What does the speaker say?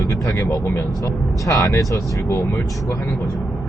느긋하게 먹으면서 차 안에서 즐거움을 추구하는 거죠.